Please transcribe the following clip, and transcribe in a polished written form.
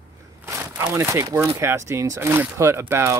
I want to take worm castings. I'm going to put about